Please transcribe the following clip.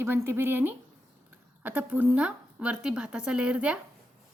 बनते बिर्याणी. आता पुन्हा वरती भाताचा लेअर द्या.